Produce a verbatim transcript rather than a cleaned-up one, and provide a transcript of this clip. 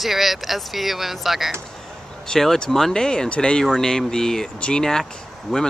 Here with S P U Women's Soccer. Shayla, it's Monday, and today you were named the G N A C Women's